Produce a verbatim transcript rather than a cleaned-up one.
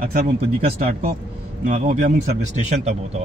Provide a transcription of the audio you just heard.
اکثر به په دیکه سټارټ کو، نو هغه بیا موږ سرویس سټیشن ته بوته.